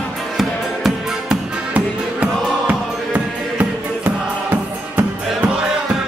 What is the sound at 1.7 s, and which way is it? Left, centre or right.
Music, centre.